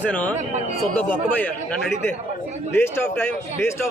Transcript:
శుద్ధ బొక్క భయ్య నన్ను అడిగితే. Waste of time, waste of.